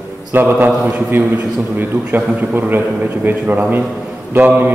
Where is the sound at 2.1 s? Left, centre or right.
Right.